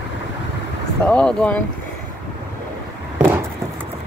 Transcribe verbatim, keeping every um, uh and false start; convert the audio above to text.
It's the old one.